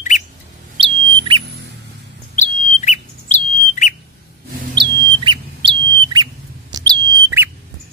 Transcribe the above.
(no speech)